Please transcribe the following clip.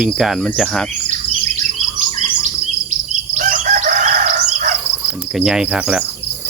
กิ่งก้านมันจะหัก อันนี้ก็ใหญ่คักแล้ว